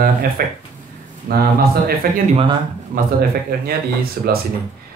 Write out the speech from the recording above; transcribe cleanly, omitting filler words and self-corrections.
Efek. Nah, master efeknya di mana? Master efeknya di sebelah sini.